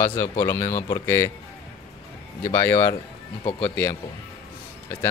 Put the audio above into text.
Paso por lo mismo porque va a llevar un poco tiempo. Está.